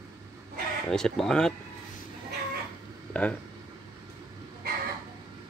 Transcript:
Rồi xịt bỏ hết. Đó.